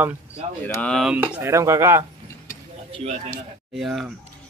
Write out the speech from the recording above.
राम. साईराम काका. अच्छी बात है ना. या.